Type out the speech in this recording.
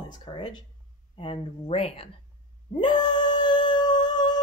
His courage and ran. No!